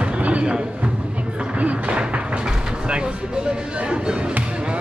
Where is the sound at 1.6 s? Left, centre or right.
Right.